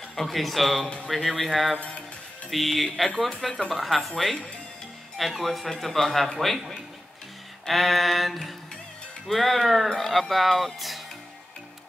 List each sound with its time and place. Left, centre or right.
0.1 s speech: centre
1.8 s speech: left
2.5 s speech: centre